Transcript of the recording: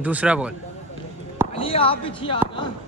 दूसरा बॉल। अली आप पीछे आना।